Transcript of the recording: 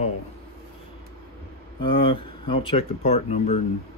I'll check the part number and